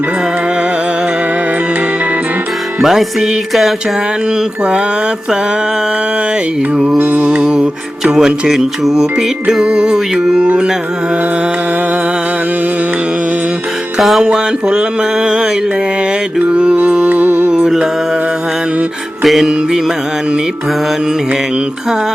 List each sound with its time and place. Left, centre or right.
2.8 s music: centre
6.7 s music: centre
14.2 s music: centre
16.5 s music: right
19.2 s music: centre